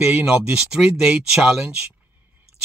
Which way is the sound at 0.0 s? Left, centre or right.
Centre.